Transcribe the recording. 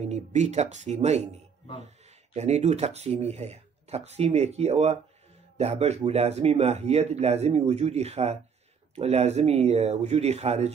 بتقسيمين، يعني دوو تەقسیمی هەیە. تەقسیمێکی ئەوە دابەش بوو لازمی ماهیەت، لازمی وجودی خارجی.